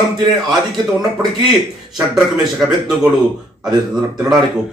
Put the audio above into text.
తినే ఆధిక్యత ఉన్నప్పటికీ షద్రకు మేషాకు అబేద్నెగోలు అది తినడానికి.